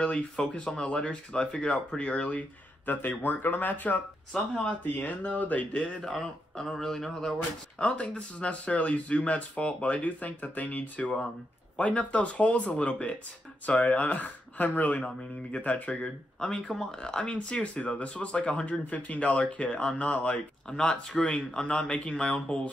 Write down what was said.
Really focus on the letters because I figured out pretty early that they weren't gonna match up. Somehow at the end though, they did. I don't really know how that works. I don't think this is necessarily Zoomed's fault, but I do think that they need to widen up those holes a little bit. Sorry, I'm really not meaning to get that triggered. I mean, come on. I mean, seriously though, this was like a $115 kit. I'm not making my own holes.